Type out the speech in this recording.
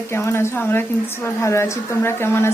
কেমন আছো? আমরা কিন্তু সবাই ভালো আছি, তোমরা কেমন আছো?